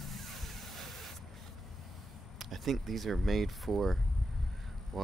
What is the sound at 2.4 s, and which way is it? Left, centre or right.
Speech, right.